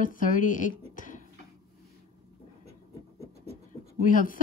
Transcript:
38. We have